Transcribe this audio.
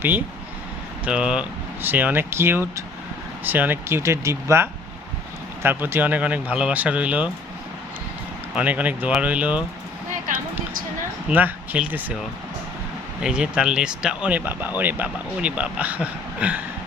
তো সে অনেক কিউট, সে অনেক কিউটের ডিব্বা। তার প্রতি অনেক অনেক ভালোবাসা রইল, অনেক অনেক দোয়া রইল। কামড় দিচ্ছে না? না, খেলতেছে ও। এই যে তার লেজটা, ওরে বাবা ওরে বাবা ওরে বাবা।